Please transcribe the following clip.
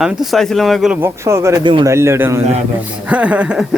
আমি তো চাইছিলাম এগুলো বক্স সহকারে দিব ঢাইলে ওটার মধ্যে। না না না।